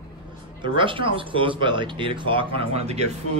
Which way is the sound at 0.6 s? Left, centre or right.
Centre.